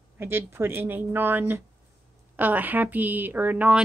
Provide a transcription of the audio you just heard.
I did put in a non-happy or